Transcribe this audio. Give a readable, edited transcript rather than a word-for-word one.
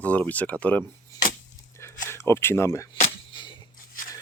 To zrobić sekatorem. Obcinamy.